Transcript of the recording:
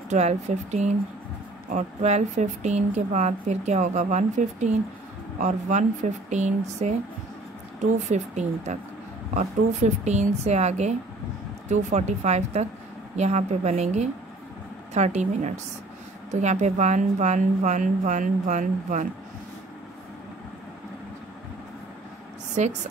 12:15 और 12:15 के बाद फिर क्या होगा 1:15 और 1:15 से 2:15 तक और 2:15 से आगे 2:45 तक यहाँ पे बनेंगे 30 मिनट्स। तो यहाँ पे 1 1 1 1 1 1 6।